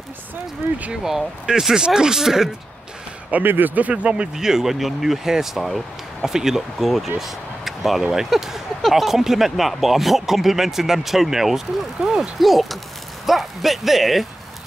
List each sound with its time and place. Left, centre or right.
1.0 s speech: centre
3.4 s speech: right
4.4 s speech: centre